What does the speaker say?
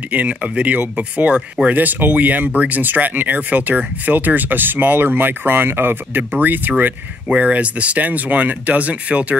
In a video before, where this OEM Briggs & Stratton air filter filters a smaller micron of debris through it, whereas the Stenz one doesn't filter